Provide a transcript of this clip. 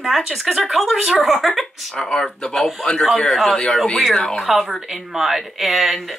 Matches because our colors are orange. The whole undercarriage of the RV is We are now orange. covered in mud, and